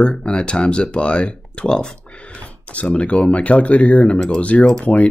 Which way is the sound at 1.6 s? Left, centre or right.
Centre.